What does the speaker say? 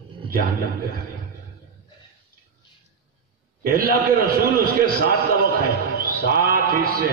जहन्नम दिखाई। अल्लाह के रसूल उसके 7 तबक हैं, 7 हिस्से।